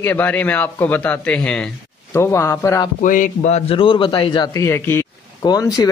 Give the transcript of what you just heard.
के बारे में आपको बताते हैं तो वहां पर आपको एक बात जरूर बताई जाती है कि कौन सी।